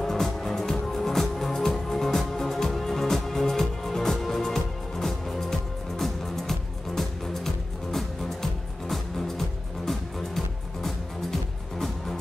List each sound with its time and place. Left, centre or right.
0.0 s music: centre